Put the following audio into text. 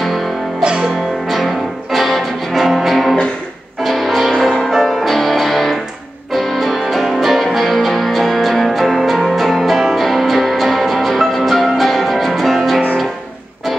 (no speech)